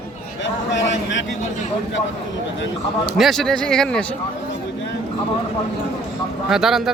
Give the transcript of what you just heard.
নিয়ে আসেন, নিয়ে আসেন, এখানে নিয়ে আসেন। হ্যাঁ, দাঁড়ান দাঁড়ান।